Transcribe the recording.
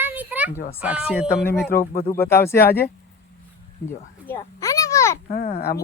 જો સાક્ષી તમને મિત્રો બધું બતાવશે આજે. જો. જો અને બોર. હા, આ.